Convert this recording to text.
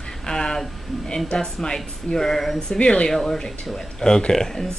And dust mites, you're severely allergic to it. Okay. And